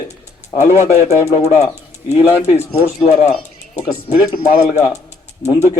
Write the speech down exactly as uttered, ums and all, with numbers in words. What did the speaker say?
అలవాటు అయ్యే టైంలో కూడా ఇలాంటి స్పోర్ట్స్ ద్వారా ఒక స్పిరిట్ మోడల్గా ముందుకు.